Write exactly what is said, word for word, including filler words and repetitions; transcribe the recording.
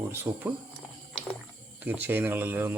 ഒരു സൂപ്പ്. തീർച്ചയായും നിങ്ങളെല്ലാവരും.